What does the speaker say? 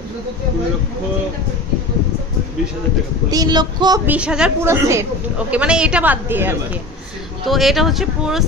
3,20,000 টাকা। 3,20,000 পুরো সেট। ওকে, মানে এটা বাদ দিয়ে আর কি। তো এটা হচ্ছে পুরো।